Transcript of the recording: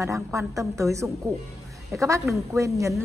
Đang quan tâm tới dụng cụ thì các bác đừng quên nhấn.